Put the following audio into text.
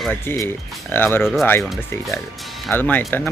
வச்சு அவர் ஒரு ஆய்வு ஒன்று செய்தார். அது மாதிரி தான்.